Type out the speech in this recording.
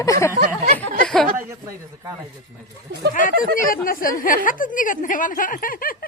काढायचेच नाही तसं, काढायचेच नाही तसं. हातच निघत नसल, हातच निघत नाही मला.